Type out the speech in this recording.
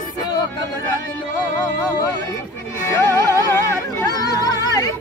Сокол родной, черной.